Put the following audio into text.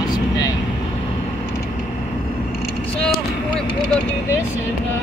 Awesome day. So we'll go do this and